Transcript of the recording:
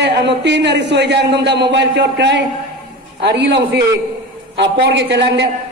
Anuttin ariso ejang atum ta mobile chot krai. Ari alongsi apor ke chelangdet.